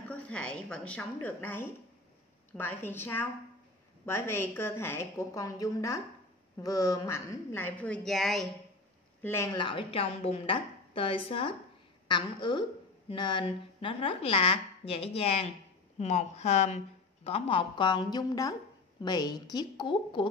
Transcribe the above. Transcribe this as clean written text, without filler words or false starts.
Có thể vẫn sống được đấy. Bởi vì sao? Bởi vì cơ thể của con giun đất vừa mảnh lại vừa dài, len lỏi trong bùn đất tơi xốp, ẩm ướt nên nó rất là dễ dàng. Một hôm, có một con giun đất bị chiếc cuốc của.